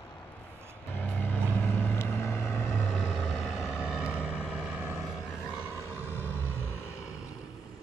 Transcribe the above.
(no speech)